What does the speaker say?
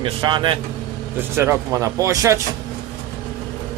Mieszane. To jeszcze rok ma na posiać.